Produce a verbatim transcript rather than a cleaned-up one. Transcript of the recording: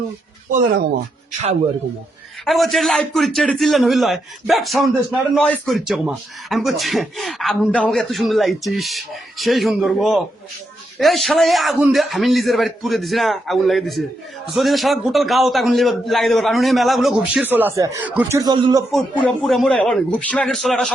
বলে না কমা সাবু আর কমা। আমি বলছি লাইভ করছে, এটা চিল্লান হইল, ব্যাক সাউন্ড this না, এটা নয়েজ করছে কমা। আমি বলছি আগুনটা আমাকে এত সুন্দর লাগছিস, সেই সুন্দর গো। এই শালা এই আগুন দিয়ে আমি নিজের বাড়িতে পুড়ে দিছি না, আগুন লাগিয়ে দিছি। যদি শালা গোটাল গাঁও আগুন লাগিয়ে দেবো, কারণ এই মেলাগুলো ঘুপসির চল আছে, ঘুপসির চলগুলো পুরো পুরো মরে গেল, ঘুপসি বাঘের চলাটা।